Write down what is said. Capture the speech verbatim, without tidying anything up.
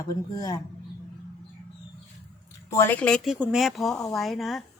เพื่อนๆ ตัวเล็กๆที่คุณแม่เพาะเอาไว้นะ